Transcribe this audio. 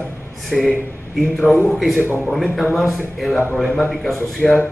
Se introduzca y se comprometa más en la problemática social.